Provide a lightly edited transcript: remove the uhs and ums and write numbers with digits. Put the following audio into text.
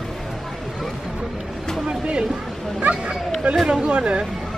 Kommer en bil. Eller hur de går nu.